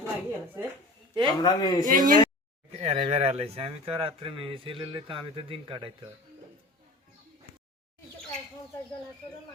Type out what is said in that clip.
আমরা মেয়ে ছেলে এরে বেড়ালাইছি, আমি তো রাত্রে মেয়ে ছেলে তো আমি তো দিন কাটাইতে হয়। 50 জন 100 জন।